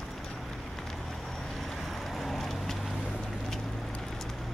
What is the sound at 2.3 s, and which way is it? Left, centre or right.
Vehicle, centre.